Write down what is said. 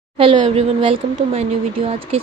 Hello everyone, welcome to my new video. आज के।